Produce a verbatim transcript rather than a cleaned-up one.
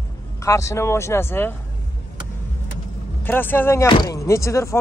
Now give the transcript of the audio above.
Qarshini mashinasi. Kraskasidan gapiring. Nechadir.